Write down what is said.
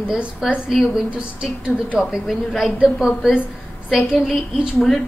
This, firstly, you're going to stick to the topic when you write the purpose. Secondly, each bullet